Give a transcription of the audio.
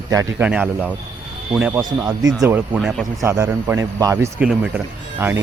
त्या ठिकाणी आलेलो आहोत. पुण्यापासून अगदीच जवळ, पुण्यापासून साधारणपणे 22 किलोमीटर आणि.